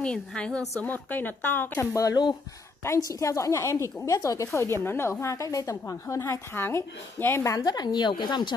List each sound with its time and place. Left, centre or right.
0.0 s a woman's voice: centre
0.7 s speech: left
3.1 s a woman's voice: left
7.4 s a woman's voice: left
7.7 s speech: left